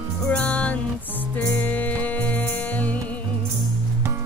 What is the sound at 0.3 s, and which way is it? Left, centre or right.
Music, centre.